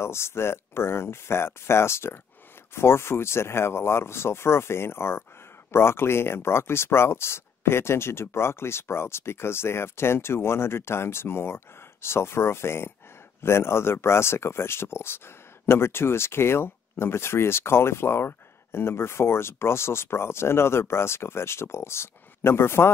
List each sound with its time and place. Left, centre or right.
0.0 s speech: left